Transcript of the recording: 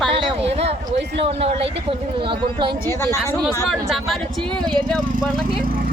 ఏదో వయసులో ఉన్న వాళ్ళు అయితే కొంచెం ఆ గుంట్లోంచి అసలు ముసలోళ్ళు డబ్బాలు ఇచ్చి వెళ్ళే బండ్లకి.